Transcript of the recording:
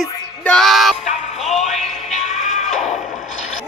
No! Stop, boys, now!